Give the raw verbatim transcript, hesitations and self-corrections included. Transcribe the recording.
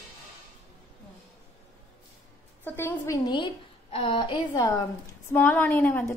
So things we need uh, is um, small onion வந்து.